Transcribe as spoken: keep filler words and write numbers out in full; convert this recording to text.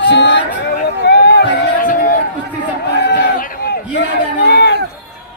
शिवराज पहिल्याच मिनिटात कुस्ती संपवण्याच्या इराद्यानं.